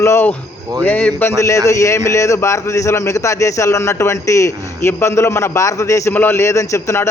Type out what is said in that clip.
ఏ ఇబ్బంది లేదు, ఏమి లేదు. భారతదేశంలో మిగతా దేశాల్లో ఉన్నటువంటి ఇబ్బందులు మన భారతదేశంలో లేదని చెప్తున్నాడు.